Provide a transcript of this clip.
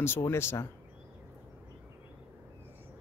Lansones ha.